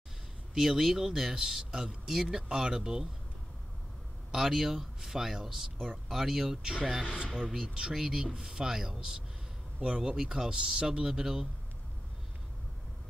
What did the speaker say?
The illegalness of inaudible audio files or audio tracks or retraining files, or what we call subliminal.